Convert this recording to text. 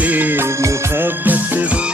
मोहब्बत।